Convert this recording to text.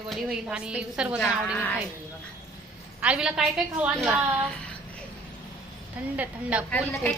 वडी होईल आणि सर्वजण आवडीने खाईल. आरवीला काय काय खाऊ आणला? थंड थंड, कूल कूल.